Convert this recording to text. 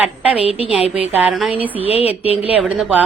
കട്ട വെയിറ്റിംഗ് ആയിപ്പോയി. കാരണം ഇനി CI എത്തിയെങ്കിലേ എവിടുന്ന് പോകാൻ.